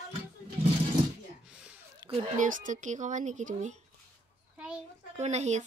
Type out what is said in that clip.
Good নিউজটো কি ক'বা নেকি তুমি? কোন আহি আছে?